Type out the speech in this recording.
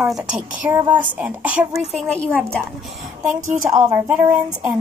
That take care of us and everything that you have done. Thank you to all of our veterans and